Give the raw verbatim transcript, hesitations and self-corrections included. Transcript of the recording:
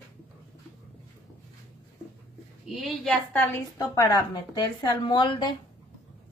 Y ya está listo para meterse al molde.